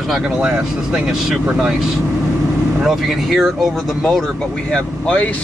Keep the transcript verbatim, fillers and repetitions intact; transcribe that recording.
Not gonna last. This thing is super nice. I don't know if you can hear it over the motor, but we have ice.